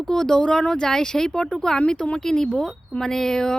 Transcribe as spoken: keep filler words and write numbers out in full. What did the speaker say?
দৌড়ানো যায় সেই পটুকু আমি তোমাকে নিব, মানে।